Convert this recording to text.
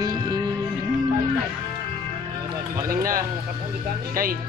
Morning na. Ikay.